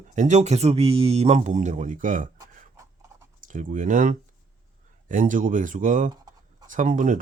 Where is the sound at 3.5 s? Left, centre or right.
Right.